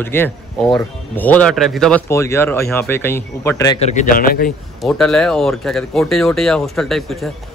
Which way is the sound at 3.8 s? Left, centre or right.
Left.